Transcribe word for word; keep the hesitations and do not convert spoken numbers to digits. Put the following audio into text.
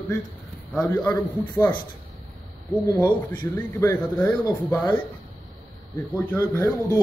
Niet. Hou die arm goed vast. Kom omhoog, dus je linkerbeen gaat er helemaal voorbij. Je gooit je heup helemaal door.